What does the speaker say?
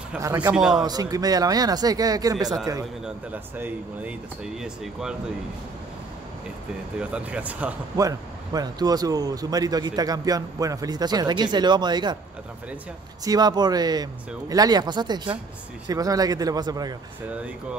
Arrancamos 5:30 de la mañana, ¿sí? ¿Qué hora empezaste hoy? Hoy me levanté a las 6, moneditas, 6:10, 6:15 y estoy bastante cansado. Bueno, tuvo su mérito, aquí está campeón. Bueno, felicitaciones. ¿A quién se lo vamos a dedicar? ¿La transferencia? Sí, va por el alias, ¿pasaste ya? Sí. Sí, pasame la que te lo paso por acá. Se lo dedico.